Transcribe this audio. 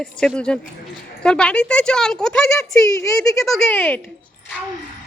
এসছে দুজন। চল বাড়িতে চল, কোথায় যাচ্ছিস? এইদিকে তো গেট।